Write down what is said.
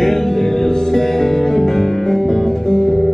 In this land.